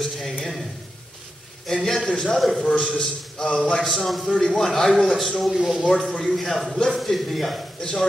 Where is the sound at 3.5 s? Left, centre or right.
Centre.